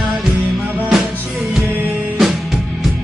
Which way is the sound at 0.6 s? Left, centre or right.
Right.